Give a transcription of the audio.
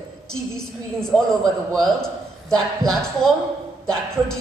TV screens all over the world. That platform, that producer.